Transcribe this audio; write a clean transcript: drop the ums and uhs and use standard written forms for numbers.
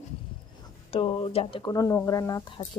তো যাতে কোনো নোংরা না থাকে।